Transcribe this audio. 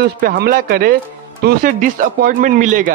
उस पर हमला करे तो उसे डिसअपॉइंटमेंट मिलेगा।